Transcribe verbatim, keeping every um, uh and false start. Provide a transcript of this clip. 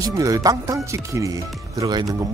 보십니까? 땅땅치킨이 들어가 있는 건.